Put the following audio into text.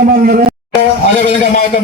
అదేవిధంగా మా యొక్క.